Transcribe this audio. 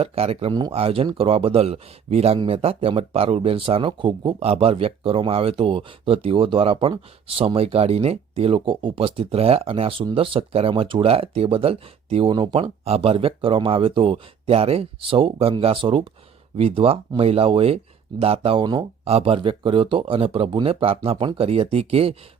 કાર્યક્રમનું આયોજન કરવા બદલ વિરાંગ મહેતા તેમજ પારુલબેન શાહનો ખૂબ ખૂબ આભાર વ્યક્ત કરવામાં આવ્યો હતો. તો તેઓ દ્વારા પણ સમય કાઢીને તે લોકો ઉપસ્થિત રહ્યા અને આ સુંદર સત્કાર્યમાં જોડાયા તે બદલ તેઓનો પણ આભાર વ્યક્ત કરવામાં આવ્યો હતો. ત્યારે સૌ ગંગા સ્વરૂપ વિધવા મહિલાઓએ દાતાઓનો આભાર વ્યક્ત કર્યો હતો અને પ્રભુને પ્રાર્થના પણ કરી હતી કે.